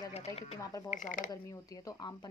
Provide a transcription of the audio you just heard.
जाता है क्योंकि वहाँ पर बहुत ज़्यादा गर्मी होती है, तो आम।